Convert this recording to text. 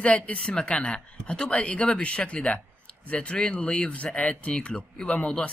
زائد s مكانها، هتبقى الإجابة بالشكل ده: The train leaves at 10 o'clock. يبقى موضوع.